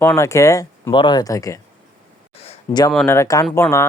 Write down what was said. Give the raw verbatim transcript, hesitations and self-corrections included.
পোনা খেয়ে বড় হয়ে থাকে। যেমন এরা কানপোনা।